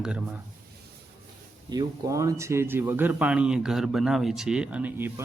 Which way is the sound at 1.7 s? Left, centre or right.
Centre.